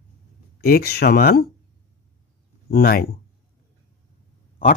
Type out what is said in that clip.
X সমান 9।